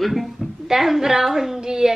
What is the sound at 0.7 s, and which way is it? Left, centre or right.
Speech, centre.